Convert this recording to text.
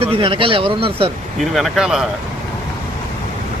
దీని వెనకాల ఎవరున్నారు సార్? దీని వెనకాల.